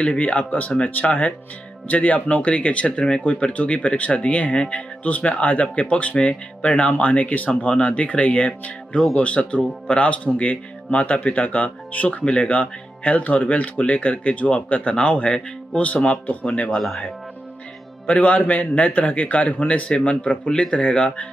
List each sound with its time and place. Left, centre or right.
0.0 s speech: left
7.6 s speech: left
16.7 s speech: centre
18.1 s speech: left
19.9 s speech: left